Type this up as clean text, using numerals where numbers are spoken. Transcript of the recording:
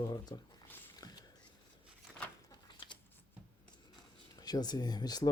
Багато. Зараз і В'ячеслав.